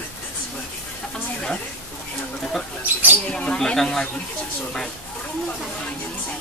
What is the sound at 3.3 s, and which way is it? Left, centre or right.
Speech, centre.